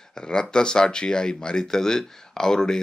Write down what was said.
இரத்த சாட்சியாய் மரித்தது. அவருடைய